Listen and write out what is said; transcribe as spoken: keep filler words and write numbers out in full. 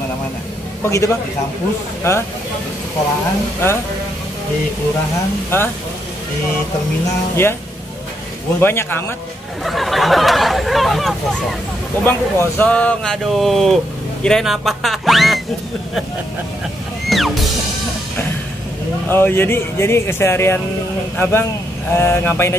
Mana-mana. Kok gitu, Bang? Di kampus, Hah? Di sekolahan, Hah? Di kelurahan, Hah? Di terminal. Ya? Banyak amat. Bangku kosong. Oh, bangku kosong, aduh. Kirain apaan? Oh, jadi jadi keseharian Abang eh, ngapain aja?